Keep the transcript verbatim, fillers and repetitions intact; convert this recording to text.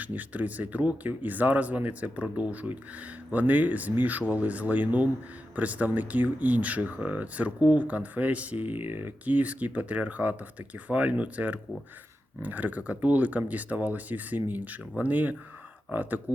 Ніж тридцять років, і зараз вони це продовжують. Вони змішували з лайном представників інших е, церков, конфесій, е, Київський патріархат, автокефальну церкву, греко-католикам діставалося і всім іншим. Вони таку